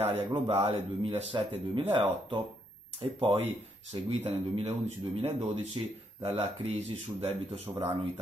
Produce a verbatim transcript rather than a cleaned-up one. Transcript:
Globale duemilasette duemilaotto e poi seguita nel duemilaundici duemiladodici dalla crisi sul debito sovrano italiano.